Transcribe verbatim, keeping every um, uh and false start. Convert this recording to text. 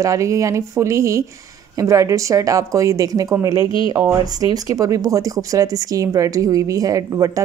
आ रही है, यानी फुली ही एम्ब्रॉयडर्ड शर्ट आपको ये देखने को मिलेगी। और स्लीव्स के ऊपर भी बहुत ही खूबसूरत इसकी एम्ब्रॉयडरी हुई हुई है, दुपट्टा।